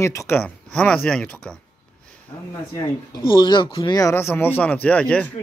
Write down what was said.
Yangi tuqqan, hammasi yangi tuqqan. Hammasi yangi tuqqan. O'zi ham kuni ham rosa moslanibdi ya, aka.